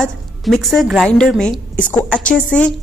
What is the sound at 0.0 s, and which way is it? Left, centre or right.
A woman's voice, centre.